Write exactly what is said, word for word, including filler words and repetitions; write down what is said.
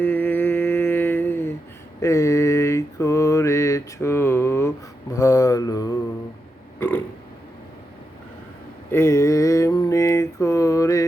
এই করেছো ভালো, এমনি করে।